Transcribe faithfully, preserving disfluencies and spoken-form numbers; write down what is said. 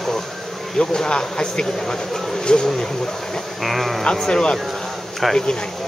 こう横が走ってきてまたこう横に踏むとかね、アクセルワークができないんで。